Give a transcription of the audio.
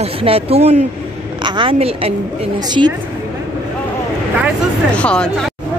اخناتون عامل نشيد. حاضر.